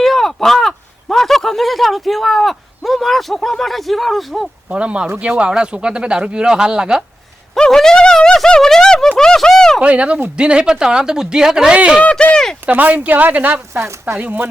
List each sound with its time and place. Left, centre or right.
0.0 s speech: centre
4.7 s speech: centre
7.5 s speech: centre
9.8 s speech: right
12.1 s speech: centre
12.6 s speech: right